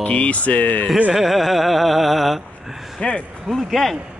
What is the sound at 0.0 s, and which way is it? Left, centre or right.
Speech, left.